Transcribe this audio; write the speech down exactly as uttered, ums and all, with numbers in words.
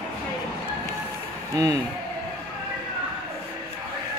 Ừ.